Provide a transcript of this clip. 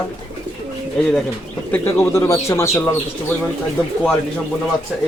এই যে দেখেন প্রত্যেকটা কবুতরের বাচ্চা মাশাআল্লাহ যথেষ্ট পরিমাণ একদম কোয়ালিটি সম্পন্ন বাচ্চা।